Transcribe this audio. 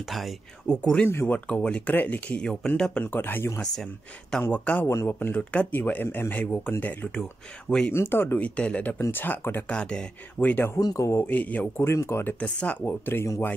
Kynthai, u kurim hi wot ko wa li kreh li khih yow pyndap pynkot ha yung ha sem, tangwa ka won wa pynlut kat iwa em em hei wow kyndeh ludo. Wei ymtoh du itæ leh da pynchah ko da ka de, wei da hun ko wow ieh ya u kurim ko dep tæ sah wa u tre yung wai.